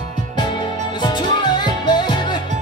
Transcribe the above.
It's too late, baby.